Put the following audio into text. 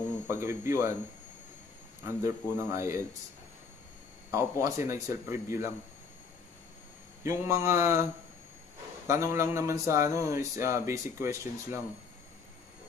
Pag-reviewan under po ng IELTS. Ako po kasi nag-self-review lang. Yung mga tanong lang naman sa ano is basic questions lang.